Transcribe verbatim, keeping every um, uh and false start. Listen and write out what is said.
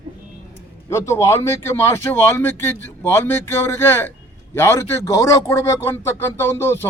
ಇವತ್ತು ವಾಲ್ಮೀಕಿ ಮಹರ್ಷಿ ವಾಲ್ಮೀಕಿ ವಾಲ್ಮೀಕಿ ಅವರಿಗೆ ಯಾವ ರೀತಿ ಗೌರವ ಕೊಡಬೇಕು ಅಂತಕ್ಕಂಥ ಒಂದು.